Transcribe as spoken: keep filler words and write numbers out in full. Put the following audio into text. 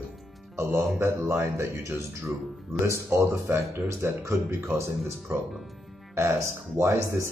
Along that line that you just drew, list all the factors that could be causing this problem. Ask, why is this